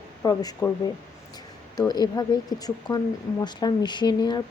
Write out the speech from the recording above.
প্রবেশ করবে। তো এভাবে কিছুক্ষণ মশলা মিশিয়ে নেওয়ার।